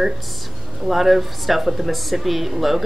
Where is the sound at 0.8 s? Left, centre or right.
Centre.